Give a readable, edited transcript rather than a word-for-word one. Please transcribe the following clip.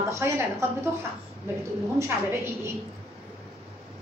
ضحايا العلاقات بتوعها، ما بتقولهمش على باقي الايه؟